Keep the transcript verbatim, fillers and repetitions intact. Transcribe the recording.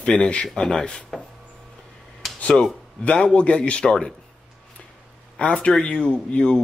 Finish a knife. So that will get you started. After you, you